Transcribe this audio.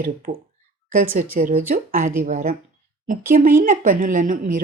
ఎరుపు. కలిసి వచ్చే రోజు ఆదివారం. ముఖ్యమైన పనులను మీరు.